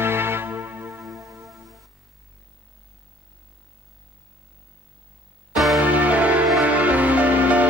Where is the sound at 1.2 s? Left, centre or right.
Right.